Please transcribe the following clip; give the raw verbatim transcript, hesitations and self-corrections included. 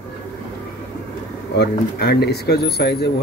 और एंड इसका जो साइज़ है वो।